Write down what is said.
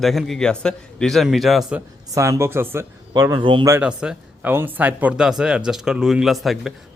দেখেন কি কি আছে, ডিজিটাল মিটার আছে, সাউন্ড বক্স আছে, পর আপনার রুম লাইট আছে এবং সাইড পর্দা আছে অ্যাডজাস্ট করা, লুইং গ্লাস থাকবে।